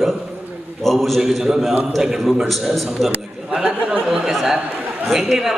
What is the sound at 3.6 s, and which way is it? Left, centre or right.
Speech, right.